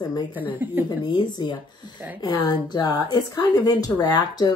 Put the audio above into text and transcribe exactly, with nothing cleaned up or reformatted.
They're making it even easier. Okay. And uh, it's kind of interactive.